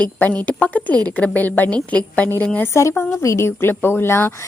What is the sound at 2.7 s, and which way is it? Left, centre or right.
A woman's voice, left.